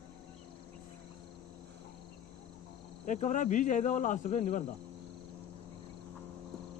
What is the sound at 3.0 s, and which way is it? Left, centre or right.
Speech, left.